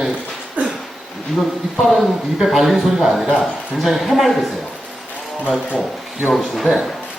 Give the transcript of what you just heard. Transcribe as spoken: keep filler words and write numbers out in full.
이건 입 바른 입에 발린 소리가 아니라 굉장히 해맑으세요. 해맑고 귀여우신데.